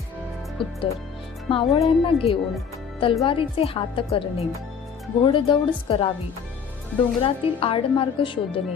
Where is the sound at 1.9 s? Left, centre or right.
Left.